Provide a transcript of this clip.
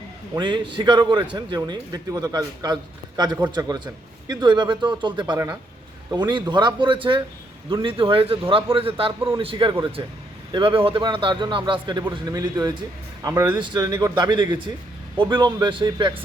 উনি স্বীকারও করেছেন যে উনি ব্যক্তিগত কাজে খরচা করেছেন, কিন্তু এইভাবে তো চলতে পারে না। তো উনি ধরা পড়েছে, দুর্নীতি হয়েছে, ধরা পড়েছে, তারপর উনি স্বীকার করেছে, এভাবে হতে পারে না। তার জন্য আমরা আজকে ডেপুটেশনে মিলিত হয়েছি। আমরা রেজিস্ট্রারের নিকট দাবি রেখেছি অবিলম্বে সেই প্যাক্সের।